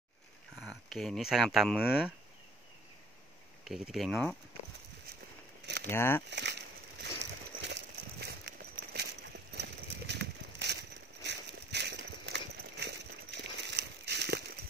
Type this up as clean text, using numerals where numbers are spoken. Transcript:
Okey, ni sarang pertama. Okey, kita tengok. Sekejap.